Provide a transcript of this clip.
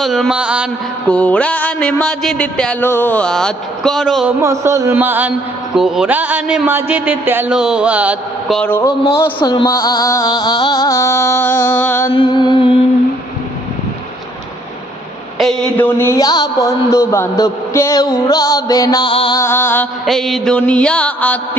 মুসলমান, কোরআন মাজিদ তেলাওয়াত করো মুসলমান, কোরআন মাজিদ তেলাওয়াত করো মুসলমান। এই দুনিয়া বন্ধু বান্ধব কেউ রবে না, এই দুনিয়া আত্মীয়।